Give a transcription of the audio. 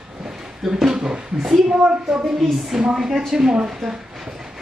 Ti è piaciuto? Sì, molto, bellissimo, mi piace molto.